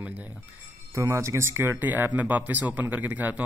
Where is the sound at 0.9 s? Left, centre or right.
Right.